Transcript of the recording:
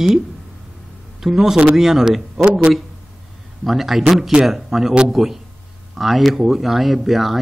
Ki? Tui no solo de yíanoré, ók goi. Mane, I don't care, mane ók goi. Añí